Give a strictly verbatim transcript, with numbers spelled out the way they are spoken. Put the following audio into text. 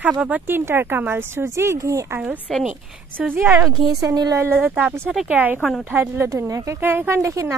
পাব তিনিটাৰ কামাল, চুজি, ঘি আৰু চেনি। চুজি আৰু ঘি, চেনি লৈ ল'লোঁ। তাৰপিছতে কেৰাহীখন উঠাই দিলোঁ ধুনীয়াকৈ। কেৰাহীখন দেখি।